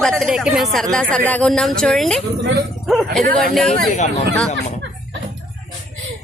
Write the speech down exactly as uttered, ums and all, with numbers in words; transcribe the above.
బర్త్డేకి మేము సరదా సరదాగా ఉన్నాం చూడండి. ఇదిగోండి.